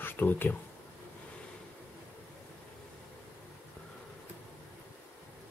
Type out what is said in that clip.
штуки.